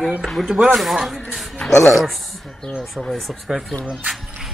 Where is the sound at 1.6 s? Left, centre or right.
Centre.